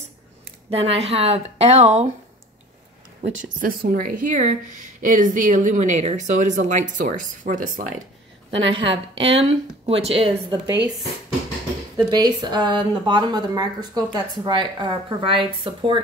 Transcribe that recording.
Then I have L, which is this one right here. It is the illuminator, so it is a light source for the slide. Then I have M, which is the base on the bottom of the microscope that's right, provides support.